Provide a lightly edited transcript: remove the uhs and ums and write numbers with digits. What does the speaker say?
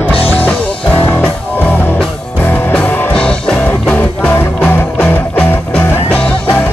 (no speech)